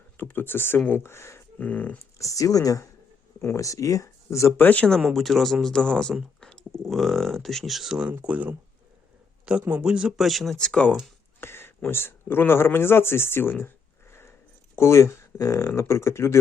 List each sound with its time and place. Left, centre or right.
0.2 s speech: left
1.5 s speech: centre
2.1 s speech: left
3.4 s speech: left
4.5 s speech: left
4.9 s a man's voice: centre
11.3 s speech: left
14.8 s speech: left